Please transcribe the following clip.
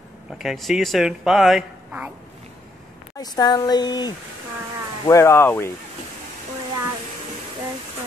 Okay, see you soon. Bye. Bye. Hi, Stanley. Hi. Where are we? We are.